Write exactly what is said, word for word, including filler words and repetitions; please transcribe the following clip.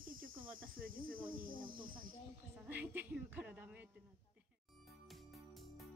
結局また数日後に、お父さんちょっと貸さないって言うからダメってなって。